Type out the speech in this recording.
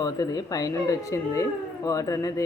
అవుతుంది. పైనుండి వచ్చింది వాటర్ అనేది.